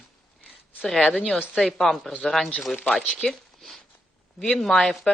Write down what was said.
Всередині ось цей памперс з оранжевої пачки. Він має в